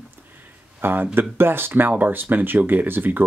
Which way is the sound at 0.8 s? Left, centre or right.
Right.